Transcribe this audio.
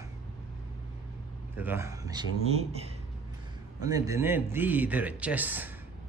དེ་ད་མ་ཤིན་གཉིས། ཨ་ནི་དེ་ནས་འདི་ཡི་དེར་ཅེས།